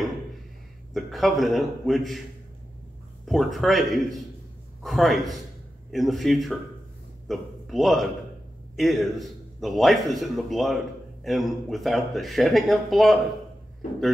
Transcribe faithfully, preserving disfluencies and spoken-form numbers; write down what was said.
The covenant which portrays Christ in the future. The blood is, the life is in the blood, and without the shedding of blood, there's